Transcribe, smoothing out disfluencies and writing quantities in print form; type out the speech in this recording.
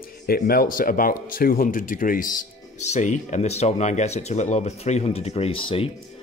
It melts at about 200 degrees C, and this Solvnine gets it to a little over 300 degrees C.